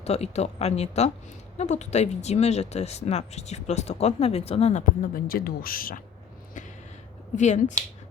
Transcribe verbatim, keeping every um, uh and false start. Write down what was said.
To i to, a nie to? No bo tutaj widzimy, że to jest naprzeciwprostokątna, więc ona na pewno będzie dłuższa. Więc